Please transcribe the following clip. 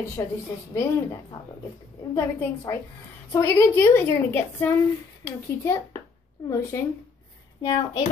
To show this beginning, but I thought with everything, sorry. So what you're gonna do is you're gonna get some Q-tip, some lotion. Now, Ava.